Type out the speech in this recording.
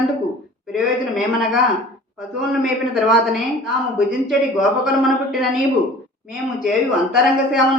అందుకు ప్రయోజనమేమనగా పశువులను మేపిన తరువాతనే తాము భుజించడి గోపకులమున పుట్టిన నీవు మేము చేయు అంతరంగ సేవను.